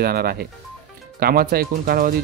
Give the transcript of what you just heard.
जाणार आहे. कामाचा एकूण कालावधी.